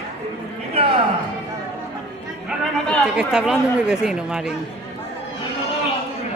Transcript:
Este que está hablando es mi vecino, Marín.